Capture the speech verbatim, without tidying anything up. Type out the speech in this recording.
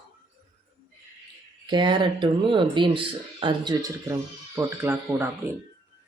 கேரட்டும் பீன்ஸ் அரிஞ்சு வச்சுருக்கிறேன், போட்டுக்கலாம் கூட அப்படின்னு.